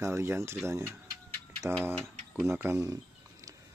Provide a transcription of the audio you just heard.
Kalian ceritanya kita gunakan.